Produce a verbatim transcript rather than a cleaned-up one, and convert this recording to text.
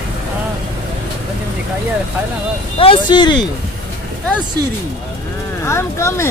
हाँ। दिखाइए खाना बस। A Siri, A Siri, I am coming.